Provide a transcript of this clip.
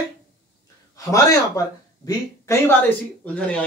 हमारे यहां पर भी कई बार ऐसी उलझने आई।